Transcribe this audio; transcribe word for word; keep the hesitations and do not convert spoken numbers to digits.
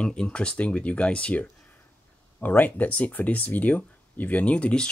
Interesting with you guys here. Alright, that's it for this video. If you're new to this